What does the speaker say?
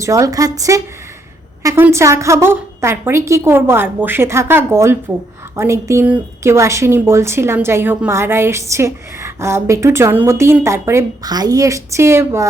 জল খাচ্ছে। এখন চা খাবো, তারপরে কি করব আর বসে থাকা গল্প। অনেক দিন কেউ আসেনি বলছিলাম, যাই হোক মারা এসছে, বেটুর জন্মদিন, তারপরে ভাই এসছে।